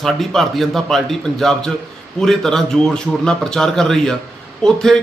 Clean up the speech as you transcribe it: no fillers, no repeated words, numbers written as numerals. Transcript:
ساڈی بھارتی جنتا پارٹی پنجاب چ پورے طرح زور شور نال پرچار کر رہی آ، اوتھے۔